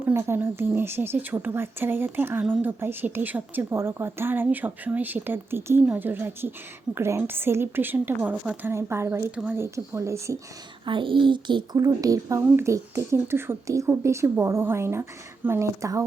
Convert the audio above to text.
না কেন, দিনের শেষে ছোটো বাচ্চারা যাতে আনন্দ পায় সেটাই সবচেয়ে বড় কথা। আর আমি সবসময় সেটার দিকেই নজর রাখি। গ্র্যান্ড সেলিব্রেশনটা বড় কথা নয়, বারবারই তোমাদেরকে বলেছি। আর এই কেকগুলো 1.5 পাউন্ড দেখতে কিন্তু সত্যিই খুব বেশি বড় হয় না, মানে তাও।